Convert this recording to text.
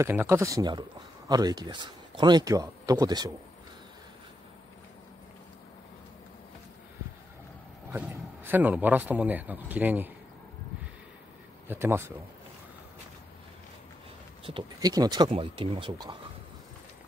県中津市にある駅です。この駅はどこでしょう。はい、線路のバラストもね、なんか綺麗にやってますよ。ちょっと駅の近くまで行ってみましょうか。